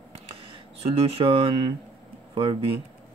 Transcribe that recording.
Solution 4b.